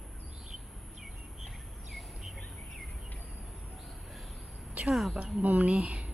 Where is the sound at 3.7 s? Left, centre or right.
Centre.